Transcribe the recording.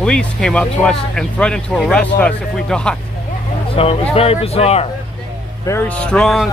Police came up to us and threatened to arrest us if we docked. So it was very bizarre. Very strong.